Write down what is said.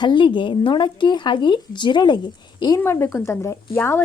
ಹಲ್ಲಿಗೆ, ನೊಣಕ್ಕೆ ಹಾಗೆ ಜಿರಳೆಗೆ ಏನು ಮಾಡಬೇಕು ಅಂತಂದರೆ ಯಾವ.